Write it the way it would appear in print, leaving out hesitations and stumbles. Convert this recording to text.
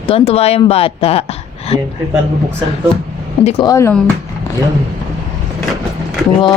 Tuwan-tuwa yung bata. Siyempre, paano bubuksan to? Hindi ko alam. Ayun. Wow.